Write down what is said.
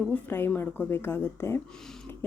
ನೀವು ಫ್ರೈ ಮಾಡ್ಕೋಬೇಕಾಗುತ್ತೆ.